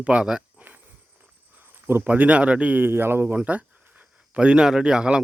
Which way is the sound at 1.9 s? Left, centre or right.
Right.